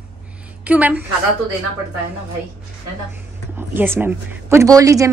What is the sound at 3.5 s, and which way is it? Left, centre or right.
A woman's voice, centre.